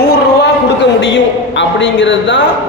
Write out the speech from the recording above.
100 ரூபா கொடுக்க முடியும் அப்படிங்கிறது தான்.